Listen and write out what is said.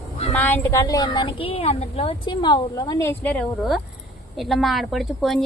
మా ఇంటికాడ లేని దానికి అందులో వచ్చి మా ఊర్లో కానీ వేసలేరు ఎవరు. ఇట్లా మా ఆడపడుచు ఫోన్.